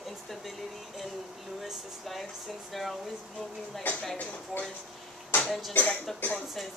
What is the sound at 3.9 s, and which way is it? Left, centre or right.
Speech, left.